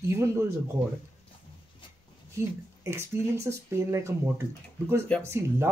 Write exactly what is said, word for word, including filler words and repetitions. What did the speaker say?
Even though he's a god, he experiences pain like a mortal. Because, Yep. see, love.